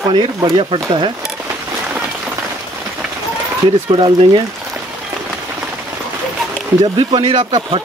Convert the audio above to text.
पनीर बढ़िया फटता है। फिर इसको डाल देंगे। जब भी पनीर आपका फट